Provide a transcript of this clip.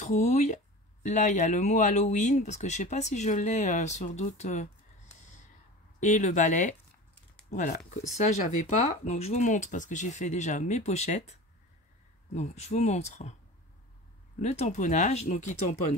Citrouille. Là, il y a le mot Halloween, parce que je sais pas si je l'ai sur d'autres. Et le balai. Voilà, ça, j'avais pas. Donc, je vous montre parce que j'ai fait déjà mes pochettes. Donc, je vous montre le tamponnage. Donc, il tamponne.